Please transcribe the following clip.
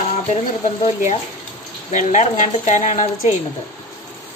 യാതൊരു നിർബന്ധവുമില്ല. വെള്ളം ഇറങ്ങാണ്ടിരിക്കാനാണ് അത് ചെയ്യുന്നത്.